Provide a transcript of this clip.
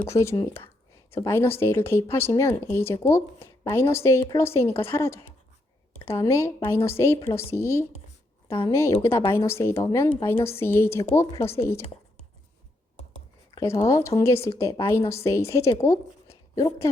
구해줍니다. 그래서 마이너스 a를 대입하시면 a제곱 마이너스 a 플러스 a니까 사라져요. 그 다음에 마이너스 a 플러스 2, 그 다음에 여기다 마이너스 a 넣으면 마이너스 2a제곱 플러스 a제곱. 그래서 전개했을 때 마이너스 a 세제곱 이렇게.